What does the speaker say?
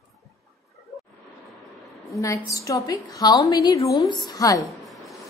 Next topic, how many rooms high?